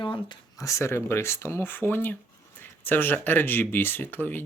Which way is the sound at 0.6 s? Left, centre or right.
Left.